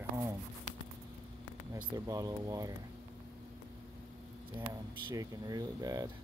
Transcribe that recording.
Home. That's their bottle of water. Damn, I'm shaking really bad.